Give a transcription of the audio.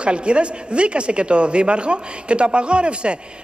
Χαλκίδας δίκασε και το δήμαρχο και το απαγόρευσε.